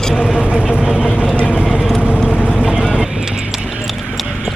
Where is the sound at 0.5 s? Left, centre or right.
Right.